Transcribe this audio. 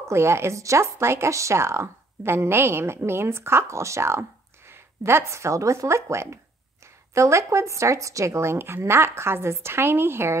Cochlea is just like a shell. The name means cockleshell. That's filled with liquid. The liquid starts jiggling and that causes tiny hairs.